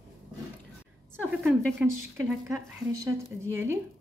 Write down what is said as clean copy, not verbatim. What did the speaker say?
صافي كنبدا كنشكل هكا حريشات ديالي.